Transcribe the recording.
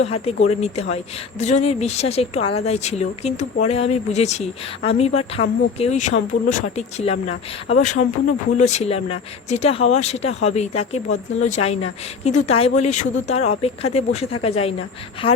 হাতে গড়ে নিতে হয়। দুজনের বিশ্বাস একটু আলাদাই ছিল, কিন্তু পরে আমি বুঝেছি আমি বা ঠাম্মু কেউই সম্পূর্ণ সঠিক ছিলাম না, আবার সম্পূর্ণ ভুলও ছিলাম না। যেটা হওয়ার সেটা হবেই, তাকে বদলানো যায় না। কিন্তু তাই বলে শুধু তার অপেক্ষাতে বসে থাকা যায় না। হার।